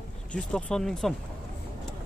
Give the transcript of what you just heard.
190 000 сом.